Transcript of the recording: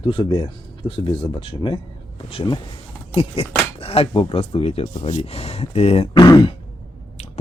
Tu sobie zobaczymy, patrzymy. Tak po prostu wiecie, o co chodzi.